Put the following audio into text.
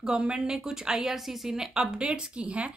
Government ने कुछ IRCC ने अपडेट्स की हैं।